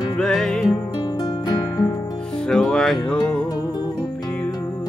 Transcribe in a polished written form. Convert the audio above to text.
Blame. So I hope you.